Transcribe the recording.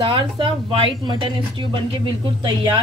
सा white mutton stew बनके बिल्कुल तैयार।